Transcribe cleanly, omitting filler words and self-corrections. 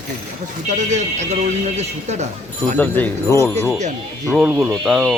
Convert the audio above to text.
আপনার সুতাটা যে একবার অরিজিনাল যে সুতাটা, সুতার যে রোলগুলো তা।